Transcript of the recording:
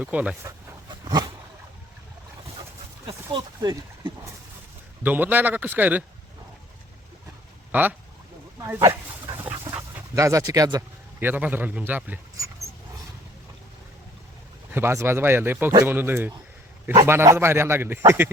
खोल आहे. कसं पोचतंय? दमत नाही का? कसं काय रे? हा, जा जा चिक्यात जा, येता बाजाराला घेऊन जा आपले. बाज बाज बाया लय पावते म्हणून मनालाच बाहेर यायला लागले.